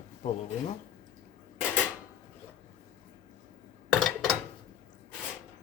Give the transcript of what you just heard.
Половина.